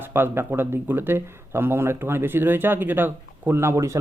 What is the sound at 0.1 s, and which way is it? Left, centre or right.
A man's voice, right.